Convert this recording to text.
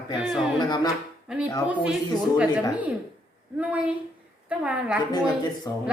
82นะครับเนาะ มันมีปู เอาปู 40 40 ก็จะมีหน่วย แต่ว่าหลักหน่วย 71กับ72